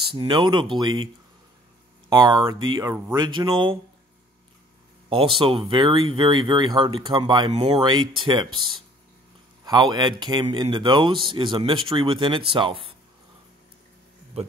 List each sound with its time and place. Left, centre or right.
0.1 s speech: right
2.0 s speech: centre
5.1 s speech: right
9.7 s speech: centre
14.3 s speech: right